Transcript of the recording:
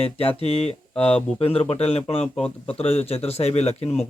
ત્યાંથી ભૂપેન્દ્ર પટેલને પણ પત્ર ચૈત્ર સાહેબે લખીને.